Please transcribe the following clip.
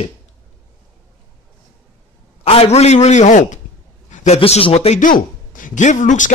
I really, really hope that this is what they do. Give Luke